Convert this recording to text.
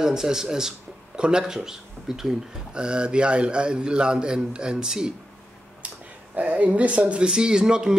Islands as connectors between the land and sea. In this sense, the sea is not